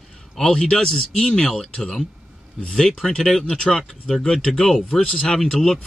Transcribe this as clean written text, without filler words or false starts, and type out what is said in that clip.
All he does is email it to them. They print it out in the truck. They're good to go, versus having to look